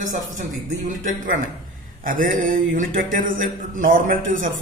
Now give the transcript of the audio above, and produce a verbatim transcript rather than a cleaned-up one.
Surface. ഇത് unit vector ആണ്. അത് unit vector normal to surface.